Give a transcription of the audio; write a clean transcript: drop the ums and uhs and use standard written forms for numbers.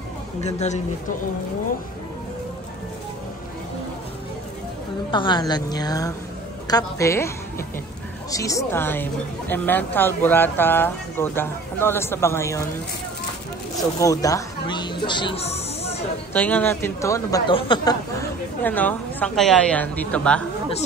Ang ganda rin nito, oh. Anong pangalan niya? Kape? Cheese time. Emmental burrata Gouda. Ano oras na ba ngayon? So, Gouda. Brie cheese. Try nga natin to. Ano ba to? Yan o. Saan kaya yan? Dito ba?